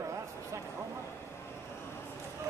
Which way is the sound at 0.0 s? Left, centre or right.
Right.